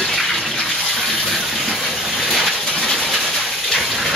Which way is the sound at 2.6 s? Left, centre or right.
Centre.